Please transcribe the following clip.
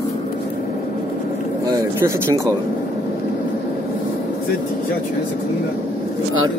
哎，确实挺好的。这底下全是空的。啊。